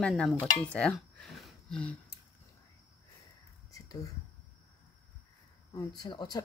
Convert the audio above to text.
남은 것도 있어요. 또 어차피.